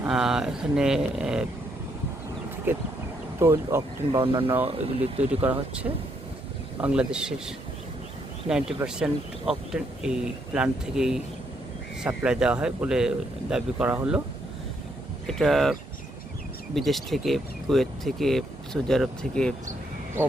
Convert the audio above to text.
এখানে থেকে তৈল, অকটেন বা অন্যান্য এগুলি তৈরি করা হচ্ছে। বাংলাদেশের 90% অকটেন এই প্ল্যান্ট থেকেই সাপ্লাই দেওয়া হয় বলে দাবি করা হলো। এটা বিদেশ থেকে, কুয়েত থেকে, সৌদি আরব থেকে।